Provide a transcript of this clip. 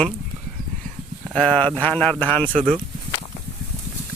ধান আর ধান শুধু।